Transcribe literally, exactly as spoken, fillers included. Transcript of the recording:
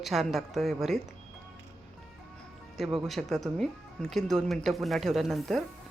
छान लागतं हे भरीत. ते बघू शकता तुम्ही. आणखीन दोन मिनटं पुन्हा ठेवल्यानंतर.